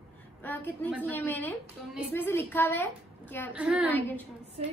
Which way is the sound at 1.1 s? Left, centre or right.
Centre.